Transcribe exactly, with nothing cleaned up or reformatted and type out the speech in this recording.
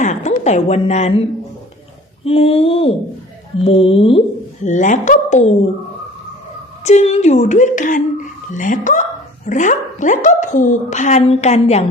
จากตั้งแต่วันนั้น งู หมู และก็ปู จึงอยู่ด้วยกันและก็รักและก็ผูกพันกันอย่าง